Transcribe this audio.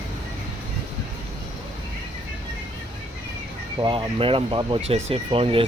Madam పాప వచ్చేసి phone చేసి.